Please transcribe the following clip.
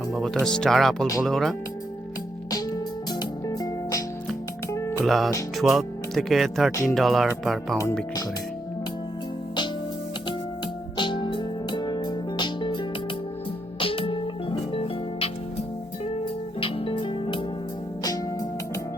সম্ভবত star apple বলে ওরা। এগুলা 12 থেকে $13 পার পাউন্ড বিক্রি করে।